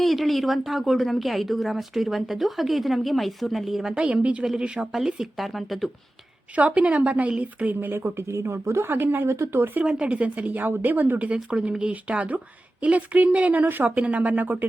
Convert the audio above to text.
ಇದರಲ್ಲಿ ಇರುವಂತಹ ಗೋಲ್ಡ್ ನಮಗೆ 5 ಗ್ರಾಮ್ ಅಷ್ಟು ಇರುವಂಥದ್ದು. ಹಾಗೆ ಇದು ನಮಗೆ ಮೈಸೂರಿನಲ್ಲಿ ಇರುವಂತಹ MB jewellery ಶಾಪಲ್ಲಿ ಸಿಗ್ತಾ ಇರುವಂಥದ್ದು. ಶಾಪಿನ ನಂಬರ್ನ ಇಲ್ಲಿ ಸ್ಕ್ರೀನ್ ಮೇಲೆ ಕೊಟ್ಟಿದ್ದೀನಿ, ನೋಡ್ಬೋದು. ಹಾಗೆ ನಾನು ಇವತ್ತು ತೋರಿಸಿರುವಂಥ ಡಿಸೈನ್ಸಲ್ಲಿ ಯಾವುದೇ ಒಂದು ಡಿಸೈನ್ಸ್ಗಳು ನಿಮಗೆ ಇಷ್ಟ ಆದರೂ ಇಲ್ಲ ಸ್ಕ್ರೀನ್ ಮೇಲೆ ನಾನು ಶಾಪಿನ ನಂಬರ್ನ ಕೊಟ್ಟಿರ್ತೀನಿ.